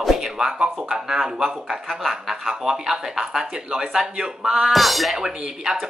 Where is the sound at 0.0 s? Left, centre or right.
Centre.